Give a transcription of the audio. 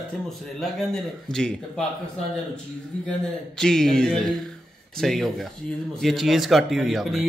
इत्थे मोज़रेला कहंदे ने जी, ते पाकिस्तान च चीज़ भी कहंदे ने। चीज़ सही हो गया। ये चीज़ काटी हुई आपने।